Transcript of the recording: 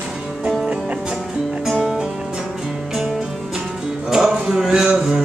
Up the river.